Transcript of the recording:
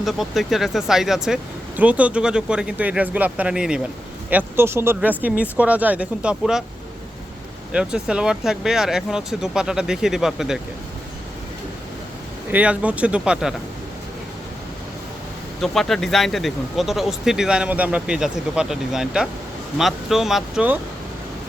প্রত্যেকটা ড্রেসের সাইজ আছে। দ্রুত যোগাযোগ করে কিন্তু এই ড্রেসগুলো আপনারা নিয়ে নেবেন। এত সুন্দর ড্রেস কি মিস করা যায়? দেখুন তো আপুরা, এটা হচ্ছে সালোয়ার থাকবে। আর এখন হচ্ছে দোপাট্টাটা দেখিয়ে দেবো আপনাদেরকে। এই আসবে হচ্ছে দোপাট্টাটা। দোপাট্টার ডিজাইনটা দেখুন কতটা অস্থির ডিজাইনের মধ্যে আমরা পেয়ে যাচ্ছি দোপাট্টা ডিজাইনটা। মাত্র মাত্র।